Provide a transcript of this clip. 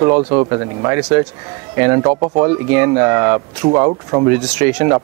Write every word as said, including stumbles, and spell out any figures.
Also presenting my research, and on top of all, again, uh, throughout from registration up.